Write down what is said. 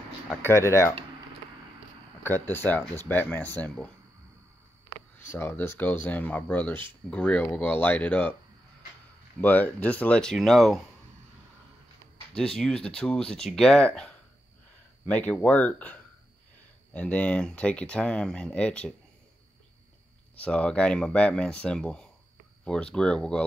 I cut it out. I cut this out, this Batman symbol. So this goes in my brother's grill. We're going to light it up. But just to let you know, just use the tools that you got, make it work, and then take your time and etch it. So I got him a Batman symbol for his grill. We're going to